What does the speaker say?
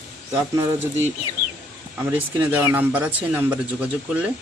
তো আপনারা যদি আমার স্ক্রিনে দেওয়া নাম্বার আছে, এই নাম্বারে যোগাযোগ করলে।